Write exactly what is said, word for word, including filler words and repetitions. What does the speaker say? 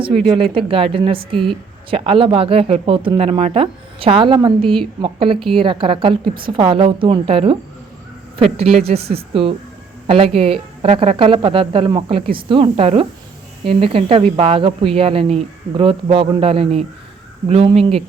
వీడియోలో అయితే గార్డెనర్స్కి చాలా బాగా హెల్ప్ అవుతుందన్నమాట. చాలామంది మొక్కలకి రకరకాల టిప్స్ ఫాలో అవుతూ ఉంటారు. ఫెర్టిలైజర్స్ ఇస్తూ, అలాగే రకరకాల పదార్థాలు మొక్కలకి ఇస్తూ ఉంటారు. ఎందుకంటే అవి బాగా పుయ్యాలని, గ్రోత్ బాగుండాలని, బ్లూమింగ్.